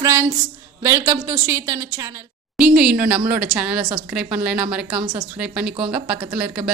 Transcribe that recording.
Friends, welcome to Sri Thanu channel. நீங்கள் இன்னும் நம்மளோட சேனலை சப்ஸ்கிரைப் பண்ணலைன்னா மறக்காமல் சப்ஸ்கிரைப் பண்ணிக்கோங்க. பக்கத்தில் இருக்க.